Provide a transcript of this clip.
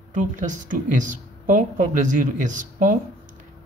2 plus 2 is 4, 4 plus 0 is 4.